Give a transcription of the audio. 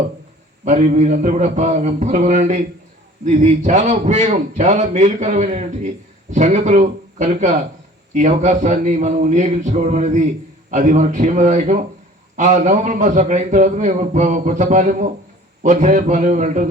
మరి మీరందరూ కూడా పాల్గొనండి. ఇది చాలా ఉపయోగం, చాలా మేలుకరమైనటువంటి సంగతులు కనుక ఈ అవకాశాన్ని మనం వినియోగించుకోవడం అనేది అది మన క్షేమదాయకం. ఆ నవంబర్ మాసం అక్కడ అయిన తర్వాత మేము కొత్తపాలెము, వర్ధపాలెం వెళ్ళటం.